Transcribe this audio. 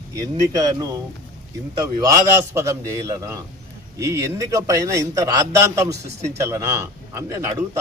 ఎన్నికను ఇంత వివాదాస్పదం చేయాలనా, ఈ ఎన్నిక పైన ఇంత రాద్ధాంతం సృష్టించాలనా అని నేను అడుగుతా.